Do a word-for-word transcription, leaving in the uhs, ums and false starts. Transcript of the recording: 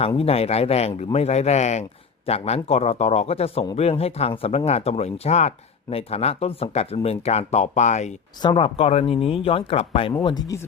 ทางวินัยร้ายแรงหรือไม่ร้ายแรง จากนั้นกรตรก็จะส่งเรื่องให้ทางสำนักงานตำรวจแห่งชาติ ในฐานะต้นสังกัดดำเนินการต่อไปสำหรับกรณีนี้ย้อนกลับไปเมื่อวันที่